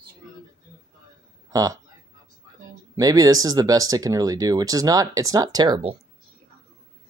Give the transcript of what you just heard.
Huh. Maybe this is the best it can really do, which is not, it's not terrible.